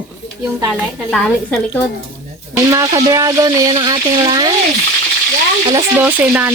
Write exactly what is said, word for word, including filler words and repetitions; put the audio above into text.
Yung tali sa likod. Tali sa likod. Ay mga ka-dragon, ayan ang ating lunch. Alas dose na.